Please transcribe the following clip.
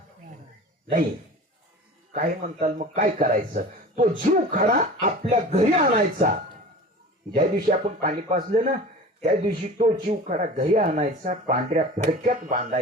नाही. काय म्हणताल मग काय करायचं? तो जीव खडा आपल्या घरी आणायचा. ज्या दिवशी आपण पाणी पाजलं ना, त्या दिवशी तो जीव खडा घरी आणायचा, पांढऱ्या फडक्यात बांधायचा.